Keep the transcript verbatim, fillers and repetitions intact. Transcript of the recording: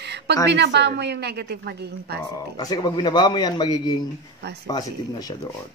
Pag binaba mo yung negative, magiging positive. Oo. Kasi kapag binaba mo yan, magiging Positive. Positive na siya doon.